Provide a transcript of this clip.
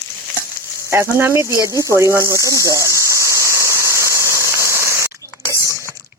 এখন আমি দিয়ে দিই পরিমাণ মতন জল।